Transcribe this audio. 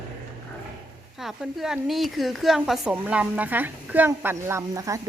ค่ะเพื่อนๆนี่คือเครื่องผสมลำนะคะ เครื่องปั่นลำนะคะ